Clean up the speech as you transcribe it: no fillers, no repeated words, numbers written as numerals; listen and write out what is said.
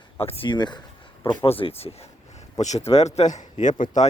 Акційних пропозицій. По-четверте, є питання.